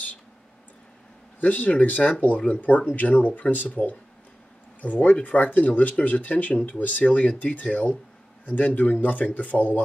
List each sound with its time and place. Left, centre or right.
1.4 s speech: left
4.8 s speech: left